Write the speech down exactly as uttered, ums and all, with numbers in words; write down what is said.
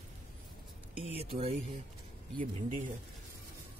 ये तुरई है, ये भिंडी है।